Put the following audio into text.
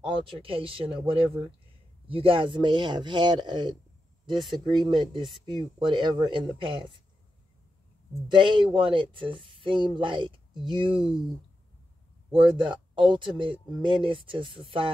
Altercation or whatever you guys may have had, a disagreement, dispute, whatever in the past. They want it to seem like you were the ultimate menace to society.